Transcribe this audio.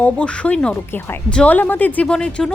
অবশ্যই নরকে হয়। জল আমাদের জীবনের জন্য।